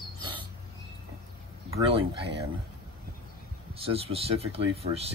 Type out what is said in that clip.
Grilling pan. It says specifically for